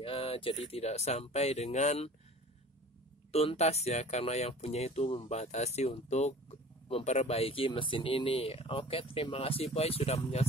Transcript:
Ya, jadi tidak sampai dengan tuntas ya, karena yang punya itu membatasi untuk memperbaiki mesin ini. Oke, terima kasih boy sudah menyaksikan.